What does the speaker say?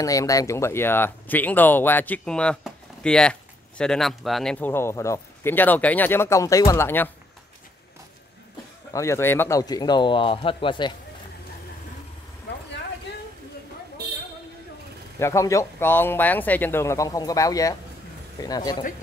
Anh em đang chuẩn bị chuyển đồ qua chiếc Kia CD5 và anh em thu đồ. Kiểm tra đồ kỹ nha chứ mất công tí quanh lại nha. Bây giờ tụi em bắt đầu chuyển đồ hết qua xe. Dạ không chú, con bán xe trên đường là con không có báo giá. Khi nào xe.